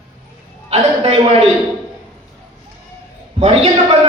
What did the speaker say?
ಅದಕ್ಕೆ ದಯಮಾಡಿ ಹೊರಗಿಂದ ಬಂದ.